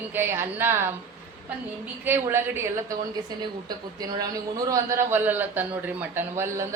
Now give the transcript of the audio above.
ಅನ್ನ ಮತ್ತು ನಿಂಬಿಕಾಯಿ, ಉಳ್ಳಾಗಡ್ಡಿ ಎಲ್ಲ ತೊಗೊಂಡ್ ಕೇಸಿಂದ ಊಟ ಕೂತೀನಿ ನೋಡಿ. ಅವ್ನಿಗೆ ಉಣೂರು ಅಂದ್ರೆ ವಲ್ಲಲ್ಲ ನೋಡ್ರಿ, ಮಟನ್ ವಲ್ ಅಂದ್ರೆ.